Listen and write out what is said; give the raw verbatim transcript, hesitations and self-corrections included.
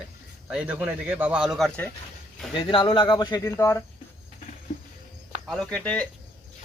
তাই এই দেখুন, এদিকে বাবা আলু কাটছে। যেদিন আলু লাগাবো সেদিন তো আর আলু কেটে।